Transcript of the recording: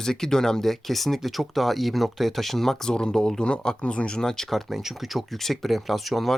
Önümüzdeki dönemde kesinlikle çok daha iyi bir noktaya taşınmak zorunda olduğunu aklınızın ucundan çıkartmayın. Çünkü çok yüksek bir enflasyon var.